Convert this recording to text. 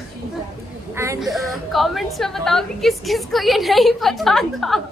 And comments में बताओ कि किस किस को ये नहीं पता था।